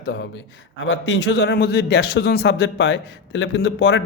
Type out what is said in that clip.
হবে। আবার 300 জনের মধ্যে যদি 150 জন সাবজেক্ট পায়, তাহলে কিন্তু পরের।